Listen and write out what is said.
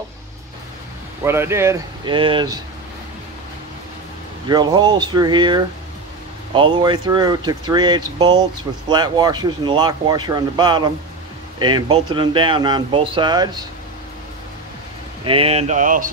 What I did is drilled holes through here all the way through, took 3/8 bolts with flat washers and a lock washer on the bottom and bolted them down on both sides. And I also